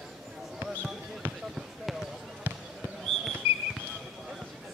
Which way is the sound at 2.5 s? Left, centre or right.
Right.